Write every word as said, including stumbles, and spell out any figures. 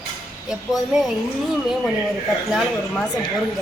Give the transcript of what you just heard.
எப்போதுமே இன்னியுமே கொஞ்சம் ஒரு பத்து நாள் ஒரு மாதம் பொறுங்க.